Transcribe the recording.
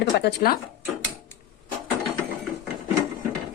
அடுப்பு பற்ற வச்சுக்கலாம்.